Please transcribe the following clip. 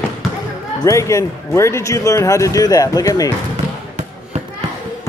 Reagan, where did you learn how to do that? Look at me.